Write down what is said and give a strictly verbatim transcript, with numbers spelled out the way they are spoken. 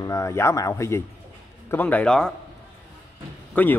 giả mạo hay gì. Cái vấn đề đó có nhiều.